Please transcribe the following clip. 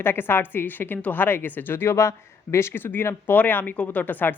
তাকে ছাড়ছি, সে কিন্তু হারাই গেছে। যদিও বা বেশ কিছুদিন পরে আমি কবুতরটা ছাড়ছি।